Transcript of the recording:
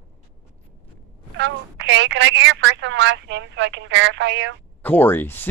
Okay, could I get your first and last name so I can verify you? Corey,